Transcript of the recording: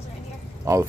All the